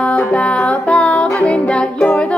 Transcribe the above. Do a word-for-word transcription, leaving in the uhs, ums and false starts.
Belle, Belle, Belinda, you're the